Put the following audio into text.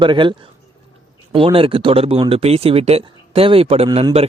நண்பர்கள் ஓனருக்கு தொடர்பு கொண்டு பேசிவிட்டு தேவைப்படும் நண்பர்கள்.